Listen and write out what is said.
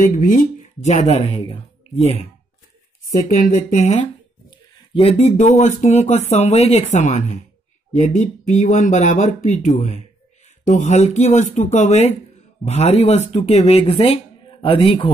वेग भी ज्यादा रहेगा। ये है। सेकंड देखते हैं, यदि दो वस्तुओं का संवेग एक समान है, यदि P1 बराबर P2 है, तो हल्की वस्तु का वेग भारी वस्तु के वेग से अधिक।